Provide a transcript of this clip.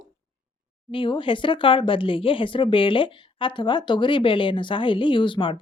ನೀವು ಹೆಸರು ಕಾಳು ಬದಲಿಗೆ ಹೆಸರು ಬೇಳೆ ಅಥವಾ ತೊಗರಿ ಬೇಳೆಯನ್ನು ಸಹ ಇಲ್ಲಿ ಯೂಸ್ ಮಾಡ್ಬೋದು.